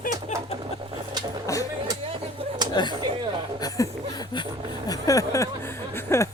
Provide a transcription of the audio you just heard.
เก่งเลยเหรอ